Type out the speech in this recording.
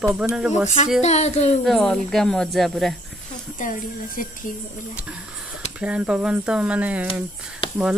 ପବନରେ ବସି ଅଲଗା ମଜା ପୁରା। ଫ୍ୟାନ୍ ପବନ ତ ମାନେ ଭଲ।